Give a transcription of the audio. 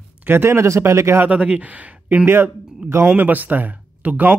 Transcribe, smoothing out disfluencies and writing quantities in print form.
कहते हैं ना, जैसे पहले कहा जाता था कि इंडिया गांव में बसता है, तो गांव।